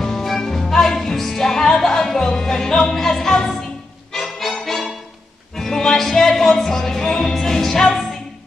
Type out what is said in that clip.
I used to have a girlfriend known as Elsie, with whom I shared both sordid rooms in Chelsea.